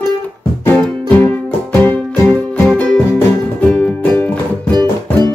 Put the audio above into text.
(no speech)